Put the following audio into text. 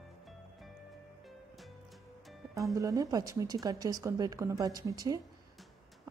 అందులోనే పచ్చిమిర్చి కట్ చేసుకొని పెట్టుకున్న పచ్చిమిర్చి.